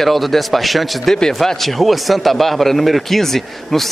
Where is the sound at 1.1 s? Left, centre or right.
Centre.